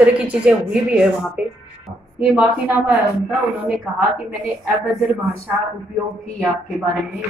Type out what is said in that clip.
तरह की चीज़ें हुई भी है वहाँ पे। ये माफीनामा है उनका। उन्होंने कहा कि मैंने अभद्र भाषा उपयोग की आपके बारे में।